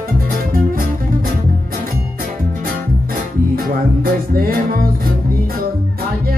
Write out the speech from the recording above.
Y cuando estemos juntitos allá.